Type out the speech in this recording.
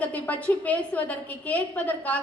பற்றி பேசுவதற்கு, கேட்பதற்காக.